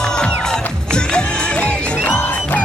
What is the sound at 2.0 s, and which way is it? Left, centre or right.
Music, left.